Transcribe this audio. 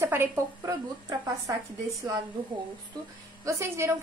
Separei pouco produto pra passar aqui desse lado do rosto. Vocês viram